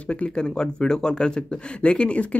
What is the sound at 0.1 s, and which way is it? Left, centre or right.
Speech, left.